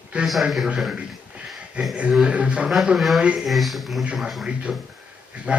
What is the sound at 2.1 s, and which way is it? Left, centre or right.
Speech, centre.